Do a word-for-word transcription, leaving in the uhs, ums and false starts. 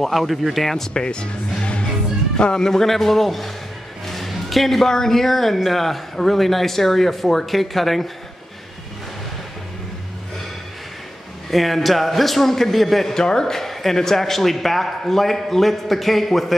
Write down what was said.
Out of your dance space. Um, then we're gonna have a little candy bar in here and uh, a really nice area for cake cutting. And uh, this room can be a bit dark, and it's actually backlight lit the cake with the